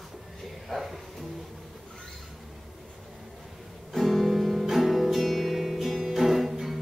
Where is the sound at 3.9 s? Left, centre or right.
Centre.